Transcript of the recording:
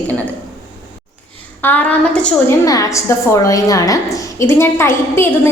ആറാമത്തെ ചോദ്യം match the following ആണ്. ഇത് ഞാൻ ടൈപ്പ് ചെയ്ത്.